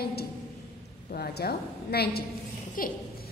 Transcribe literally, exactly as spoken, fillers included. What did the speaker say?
तो आ जाओ nineteen. Okay.